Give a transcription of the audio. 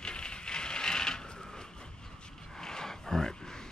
All right.